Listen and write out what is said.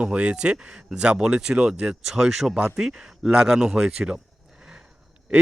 হয়েছে, যা বলেছিল যে 600 বাতি লাগানো হয়েছিল।